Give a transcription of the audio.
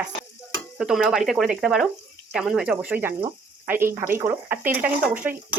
তো তোমরাও বাড়িতে করে দেখতে পারো, কেমন হয়েছে অবশ্যই জানিও। আর এইভাবেই করো, আর তেলটা কিন্তু অবশ্যই।